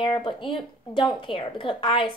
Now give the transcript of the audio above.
But you don't care because I